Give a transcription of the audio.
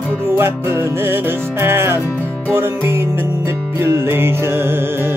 Put a weapon in his hand, what a mean manipulation.